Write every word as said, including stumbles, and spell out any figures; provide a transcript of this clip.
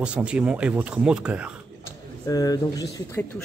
Vos sentiments et votre mot de cœur. Euh, donc je suis très touchée.